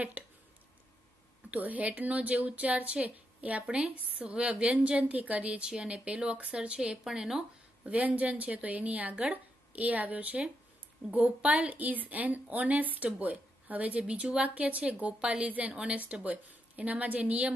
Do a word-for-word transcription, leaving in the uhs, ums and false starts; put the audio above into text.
Hat. તો હેટનો જે ઉચ્ચાર છે એ આપણે વ્યંજનથી કરીએ છીએ અને પેલો અક્ષર છે એ પણ એનો વ્યંજન છે, તો એની આગળ એ આવ્યો છે. Gopal is an honest boy. હવે જે બીજું વાક્ય છે, Gopal is an honest boy, એનામાં જે નિયમ.